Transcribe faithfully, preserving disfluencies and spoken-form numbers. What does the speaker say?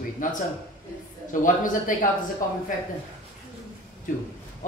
Not so? So what must I take out as a common factor? two.